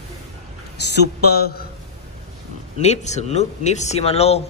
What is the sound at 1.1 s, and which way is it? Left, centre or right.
Speech, left.